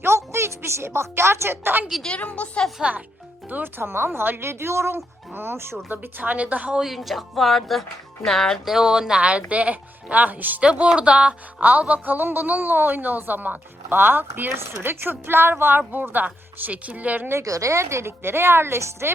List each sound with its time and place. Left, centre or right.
0.0 s a woman's voice: right
2.1 s a woman's voice: left
2.8 s speech: centre
3.6 s speech: right
5.9 s a woman's voice: right
6.3 s speech: right
6.8 s speech: centre
8.6 s speech: centre; by 10.6 s right
10.6 s a woman's voice: right
11.6 s a woman's voice: right
14.5 s a woman's voice: right
16.1 s speech: right
17.2 s a woman's voice: right